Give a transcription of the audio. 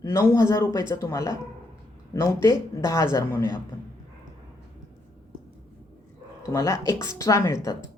9,000 रुपयाचा तुम्हाला, 9 ते 10,000 म्हणूया आपण, तुम्हाला एक्स्ट्रा मिळतात.